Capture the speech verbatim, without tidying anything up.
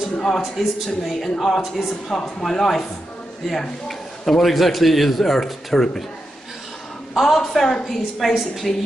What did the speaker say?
Art is to me, and art is a part of my life. Yeah. And what exactly is art therapy? Art therapy is basically